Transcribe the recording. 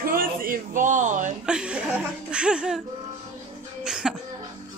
Who's Yvonne?